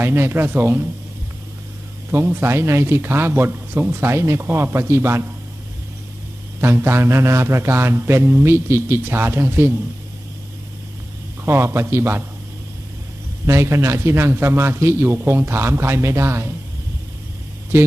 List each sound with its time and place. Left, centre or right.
0.0 s a man's voice: right
2.0 s a man's voice: right
6.6 s a man's voice: right
11.4 s a man's voice: right
13.4 s a man's voice: right